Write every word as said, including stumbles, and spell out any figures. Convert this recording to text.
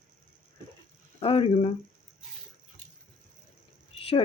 Örgümü şöyle.